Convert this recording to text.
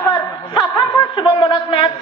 साफ्रोमबो सुबुं अनजिमाया।